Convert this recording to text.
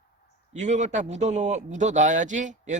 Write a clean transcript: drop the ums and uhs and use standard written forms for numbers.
이걸 딱 묻어놔야지.